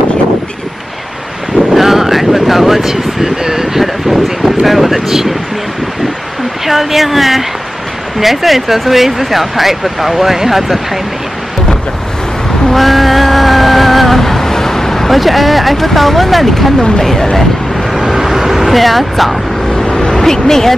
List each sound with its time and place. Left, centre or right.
1.7 s vehicle: centre
3.8 s a sound: centre
4.6 s speech: centre
6.6 s speech: centre
12.7 s vehicle: centre
15.0 s speech: centre
17.9 s vehicle: centre
19.7 s vehicle: left
20.2 s speech: centre